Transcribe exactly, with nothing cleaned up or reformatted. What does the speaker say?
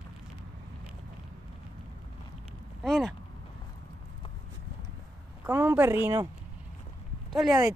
Mira. Como un perrino. Todo el día de